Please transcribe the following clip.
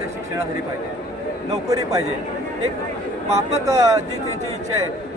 शिक्षणासाठी पाहिजे, नोकरी पाहिजे, एक माफक जी त्यांची इच्छा आहे.